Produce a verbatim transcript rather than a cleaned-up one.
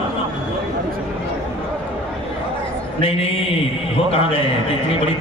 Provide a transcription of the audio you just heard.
नहीं नहीं, वो कहाँ गए हैं? इतनी बड़ी।